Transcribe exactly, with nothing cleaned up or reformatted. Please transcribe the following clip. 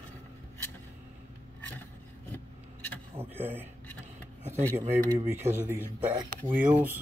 Okay, I think it may be because of these back wheels.